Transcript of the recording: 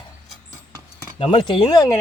നമ്മൾ ചെയ്യുന്നത് അങ്ങനെ.